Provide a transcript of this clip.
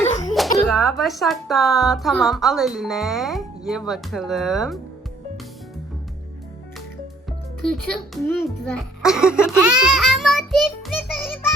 Sıra Başak'ta. Tamam, al eline. Ye bakalım. Küçük güzel. Ama.